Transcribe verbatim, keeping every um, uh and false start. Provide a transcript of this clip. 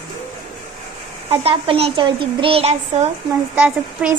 आता आपण याच्यावरती ब्रेड असं मस्त असं प्रेस.